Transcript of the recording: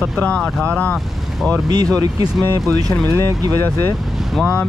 17, 18 और 20 और 21 में पोजीशन मिलने की वजह से वहाँ।